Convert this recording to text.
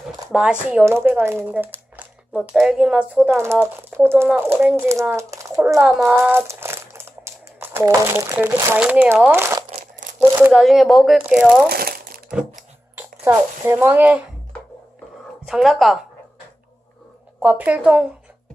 맛이 여러 개가 있는데 뭐 딸기맛, 소다맛, 포도맛, 오렌지맛, 콜라맛, 뭐 별게 다 있네요. 이것도 나중에 먹을게요. 자, 대망의 장난감과 필통.